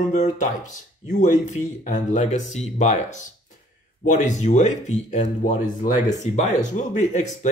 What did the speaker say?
Firmware types, UEFI and Legacy BIOS. What is UEFI and what is Legacy BIOS will be explained.